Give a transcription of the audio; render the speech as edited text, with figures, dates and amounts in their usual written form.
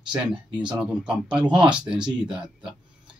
sen niin sanotun kamppailuhaasteen siitä, että